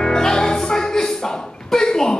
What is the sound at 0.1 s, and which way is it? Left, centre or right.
Music, centre.